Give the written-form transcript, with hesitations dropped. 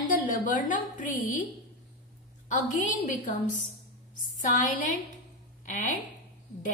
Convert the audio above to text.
And the laburnum tree again becomes silent and dead.